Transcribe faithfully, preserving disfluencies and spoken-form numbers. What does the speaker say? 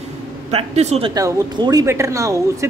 Practice हो सकता है वो थोड़ी बेटर ना हो, उससे।